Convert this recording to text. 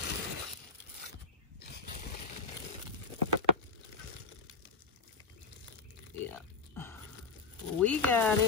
Yeah, we got it.